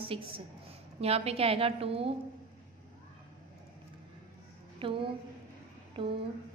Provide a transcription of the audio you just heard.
6। यहाँ पे क्या आएगा 2 2 2।